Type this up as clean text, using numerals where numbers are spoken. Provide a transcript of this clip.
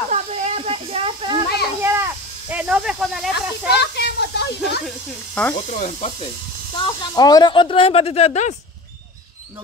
Yo esperaba que me dijera nombres con la letra C. Todos quedamos 2 y 2. ¿Ah? Otro empate. Ahora otro empate ustedes dos. No.